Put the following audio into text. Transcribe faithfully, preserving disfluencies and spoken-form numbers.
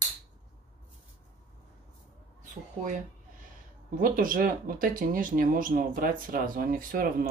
Сухое. Вот уже вот эти нижние можно убрать сразу. Они все равно.